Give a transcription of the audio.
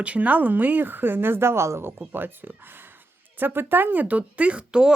Починали, ми їх не здавали в окупацію. Це питання до тих, хто.